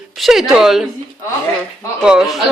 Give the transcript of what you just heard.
Przytul. Poszło.